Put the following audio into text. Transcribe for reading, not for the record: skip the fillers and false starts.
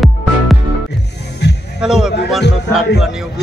Hello everyone, welcome back to our new.